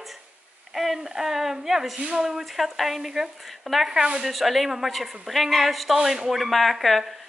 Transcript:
En ja, we zien wel hoe het gaat eindigen. Vandaag gaan we dus alleen maar Matje even brengen, stal in orde maken.